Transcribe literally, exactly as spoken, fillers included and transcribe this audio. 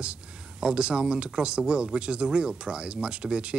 Of disarmament across the world, which is the real prize, much to be achieved.